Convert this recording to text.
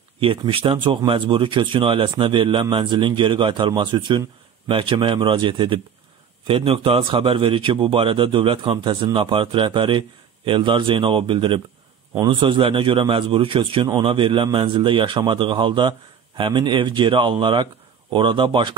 70-dən çox məcburi köçkün ailəsinə verilən mənzilin geri qaytarılması üçün məhkəməyə müraciət edib. Fed.az xəbər verir ki, bu barədə Dövlət Komitəsinin aparat rəhbəri Eldar Zeynalov bildirib. Onun sözlərinə görə məcburi köçkün ona verilən mənzildə yaşamadığı halda həmin ev geri alınaraq orada başqa